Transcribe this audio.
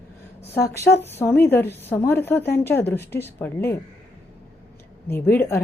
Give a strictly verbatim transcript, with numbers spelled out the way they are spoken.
साक्षात स्वामी दर समर्थ त्यांच्या दृष्टीस पडले. निबिड.